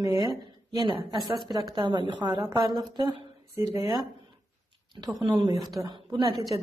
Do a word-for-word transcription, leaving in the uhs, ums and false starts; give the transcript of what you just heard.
Yenə əsas bir oktava yuxarı aparılıbdır, zirvəyə toxunulmayıbdır. Bu nəticədə.